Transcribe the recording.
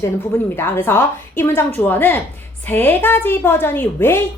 되는 부분입니다. 그래서 이 문장 주어는 세 가지 버전이 왜